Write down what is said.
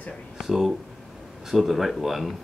So the right one.